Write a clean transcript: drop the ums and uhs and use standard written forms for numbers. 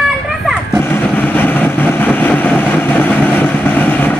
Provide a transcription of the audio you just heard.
Berangkat.